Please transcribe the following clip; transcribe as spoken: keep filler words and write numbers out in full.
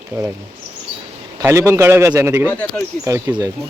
कडक आहे. खाली पण कडकच आहे ना तिकडे? त्या कळकी. कळकीच आहे.